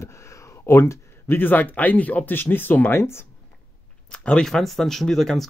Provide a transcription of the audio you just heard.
Und wie gesagt, eigentlich optisch nicht so meins. Aber ich fand es dann schon wieder ganz